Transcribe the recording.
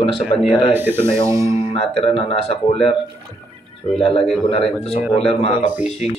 Na sa banyera, ito na yung natira na nasa cooler. So ilalagay ko na rin ito sa cooler mga ka-fishing.